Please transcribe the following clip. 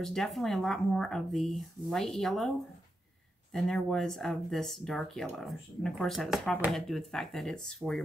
There's definitely a lot more of the light yellow than there was of this dark yellow. And of course, that was probably had to do with the fact that it's for your